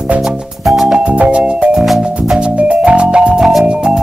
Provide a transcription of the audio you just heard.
(no speech)